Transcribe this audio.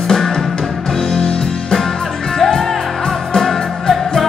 I didn't care how far they cried.